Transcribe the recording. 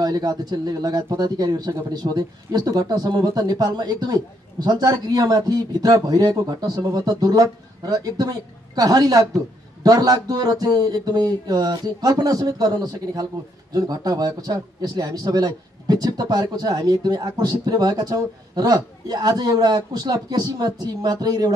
अहिलेका अध्यक्ष लगायत पदाधिकारीहरूसँग पनि सोधेँ। यस्तो घटना सम्भवतः नेपालमा एकदमै सञ्चार गृहमाथि भित्र भइरहेको घटना सम्भवतः दुर्लभ र एकदमै कहाली लाग्दो, डरलाग्दो र चाहिँ एकदमै चाहिँ कल्पना समेत गर्न नसकिने खालको जुन घटना भएको छ, यसले हामी सबैलाई विक्षिप्त पारेको छ। हामी एकदमै आक्रोशित पनि भएका छौँ र आज एउटा कुशल केसीमाथि मात्रै एउटा।